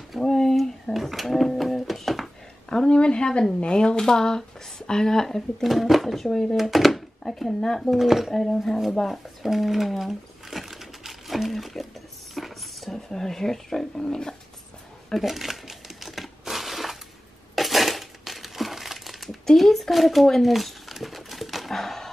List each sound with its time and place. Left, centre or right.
0.2 s a sound: centre
2.7 s a woman's voice: left
5.6 s speech: centre
6.5 s speech: centre
7.9 s speech: centre
8.3 s speech: centre
9.0 s a sound: centre
13.1 s speech: centre
15.1 s crumpling: centre
17.6 s crushing: centre
19.4 s speech: centre
20.4 s a sound: centre
21.7 s a sound: centre